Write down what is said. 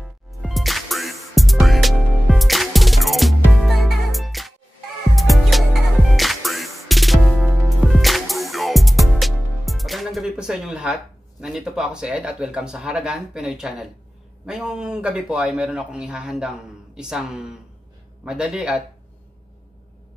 Magandang gabi po sa inyong lahat. Nandito po ako si Ed at welcome sa Haragan Pinoy Channel. Ngayong gabi po ay meron akong ihahandang isang madali at